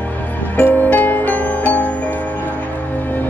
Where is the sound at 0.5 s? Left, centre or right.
Left.